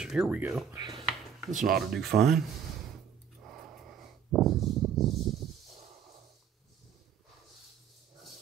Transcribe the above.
Here we go. This ought to do fine.